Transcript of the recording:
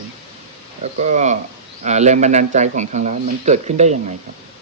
แล้วก็ แรงบันดาลใจของทางร้านมันเกิดขึ้นได้ยังไงครับ?